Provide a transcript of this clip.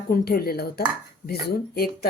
टाकून ठेवलेला होता भिजून एक.